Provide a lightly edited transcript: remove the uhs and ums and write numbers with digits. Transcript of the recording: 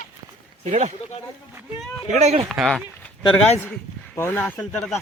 इकडे इकडे इकडे. हा. तर काय पाहुणा असेल तर.